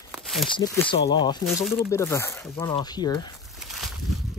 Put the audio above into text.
And snip this all off. And there's a little bit of a runoff here.